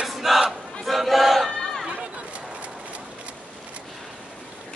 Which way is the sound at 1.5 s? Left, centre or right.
Centre.